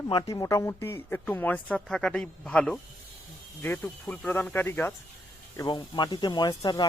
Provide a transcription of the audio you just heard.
মাটি মোটামুটি একটু ময়েশ্চার থাকাটাই ভালো, যেহেতু ফুল প্রদানকারী গাছ এবং মাটিতে ময়েশ্চার।